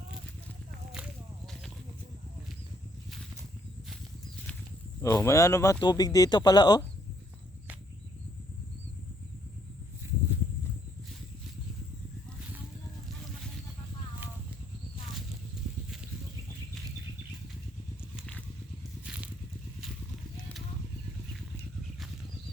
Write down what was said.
Oh, may ano ba tubig dito pala oh.